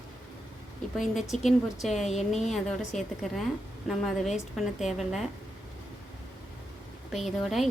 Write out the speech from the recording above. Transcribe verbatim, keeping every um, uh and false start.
இப்போ இந்த சிக்கன் பொரித்த எண்ணெயும் அதோடு சேர்த்துக்கிறேன். நம்ம அதை வேஸ்ட் பண்ண தேவையில்ல. இப்போ இதோட.